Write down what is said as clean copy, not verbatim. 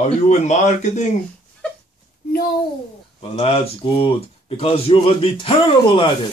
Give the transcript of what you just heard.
Are you in marketing? No. Well, that's good, because you would be terrible at it.